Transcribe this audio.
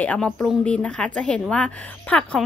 เอามาปรุงดินนะคะ จะเห็นว่าผักของ